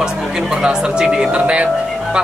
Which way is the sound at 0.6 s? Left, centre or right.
Centre.